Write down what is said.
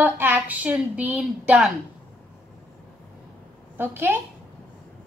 Action being done. Okay.